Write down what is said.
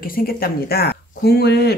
이렇게 생겼답니다. 공을